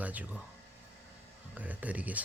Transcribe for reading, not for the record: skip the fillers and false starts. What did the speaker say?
가지고 그래 드리겠습니다.